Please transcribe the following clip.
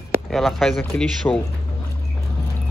Ela faz aquele show.